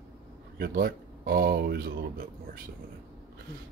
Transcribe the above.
For good luck, always a little bit more cinnamon.